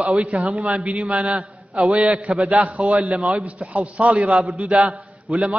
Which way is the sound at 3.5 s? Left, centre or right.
Right.